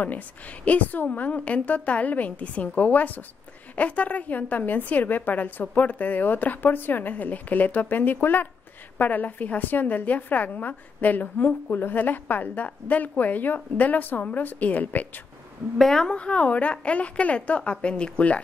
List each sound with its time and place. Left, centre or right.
0.0 s a woman's voice: left
15.8 s a woman's voice: centre